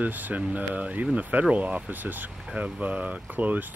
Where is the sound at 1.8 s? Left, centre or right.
Right.